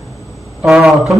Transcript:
Come.